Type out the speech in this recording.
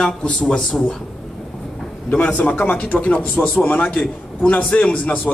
Kusuasua. Ndio maana nasema kama kitu hakina kusuasua, manake kuna sehemu zinasua.